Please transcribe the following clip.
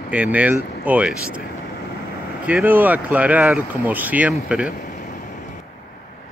En el oeste. Quiero aclarar, como siempre,